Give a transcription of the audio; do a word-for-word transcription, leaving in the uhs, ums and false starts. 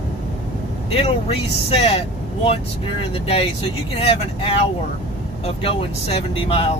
It'll reset once during the day, so you can have an hour of going seventy miles.